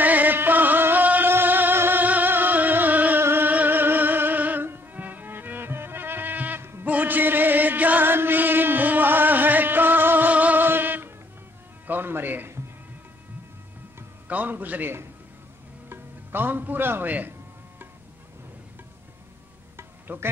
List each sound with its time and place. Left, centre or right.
0.0 s middle eastern music: right
1.3 s music: right
3.2 s music: right
6.6 s music: right
6.9 s music: right
8.1 s chant: right
10.6 s music: right
14.2 s a man's voice: right
20.1 s a man's voice: right